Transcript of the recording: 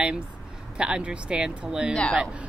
To understand Tulum, no. But